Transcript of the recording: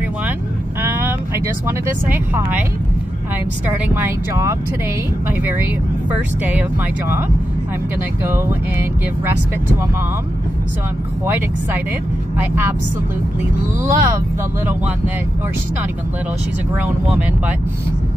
Everyone. I just wanted to say hi. I'm starting my job today, my very first day of my job. I'm gonna go and give respite to a mom, so I'm quite excited. I absolutely love the little one that, or she's not even little, she's a grown woman, but